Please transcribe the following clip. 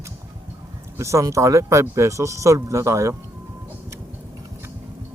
Isang tali, 5 pesos. Solved na tayo.